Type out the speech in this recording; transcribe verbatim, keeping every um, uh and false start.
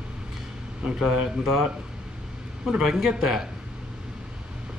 Looked at that and thought, wonder if I can get that.